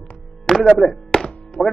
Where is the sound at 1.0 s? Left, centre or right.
Left.